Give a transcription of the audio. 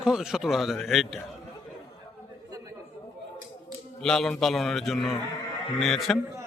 17,000 এইটা লালন পালনের জন্য নিয়েছেন।